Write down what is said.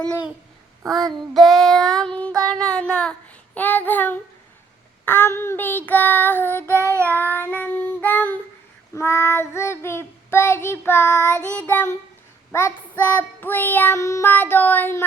വന്ദേഹം ഗണനായകം അംബികാഹൃദയാനന്ദം മാതൃഭിഃപരിപാലിതം വത്സപ്രിയം.